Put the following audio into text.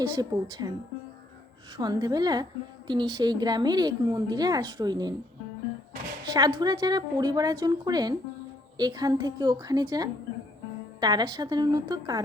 এসে পৌঁছান। সন্ধেবেলা তিনি সেই গ্রামের এক মন্দিরে আশ্রয় নেন। সাধুরা যারা পরিব্রাজন করেন, এখান থেকে ওখানে যান, তারা সাধারণত কারো।